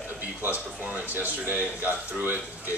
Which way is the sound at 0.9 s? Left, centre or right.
Right.